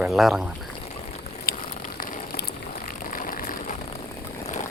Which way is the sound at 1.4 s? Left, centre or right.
Left.